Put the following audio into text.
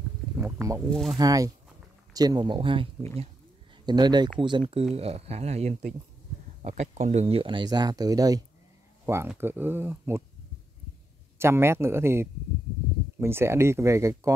Một mẫu 2, trên một mẫu 2 quý vị nhé. Thì nơi đây khu dân cư ở khá là yên tĩnh. Ở cách con đường nhựa này ra tới đây khoảng cỡ 100 mét nữa thì mình sẽ đi về cái con.